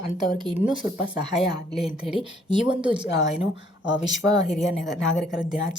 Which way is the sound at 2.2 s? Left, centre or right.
Right.